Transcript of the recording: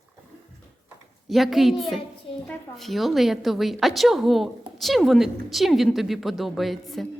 Який це? Фіолетовий. А чого? Чим він тобі подобається?